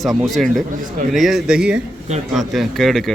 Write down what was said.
സമൂസയുണ്ട്. പിന്നെ ഈ ദഹി, ആ കേട്.